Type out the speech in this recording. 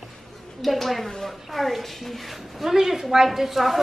The glamour look. All right, Chief. Let me just wipe this off.